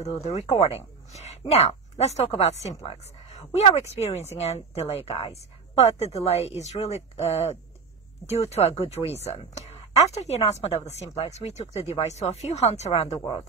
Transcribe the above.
Do the recording. Now, let's talk about Simplex. We are experiencing a delay, guys, but the delay is really due to a good reason. After the announcement of the Simplex, we took the device to a few hunts around the world.